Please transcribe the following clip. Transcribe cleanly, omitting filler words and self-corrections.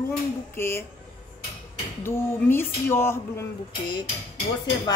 Bloom Bouquet, do Miss Dior Bloom Bouquet. Você vai